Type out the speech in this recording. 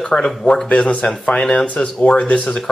Card of work, business, and finances, or this is a card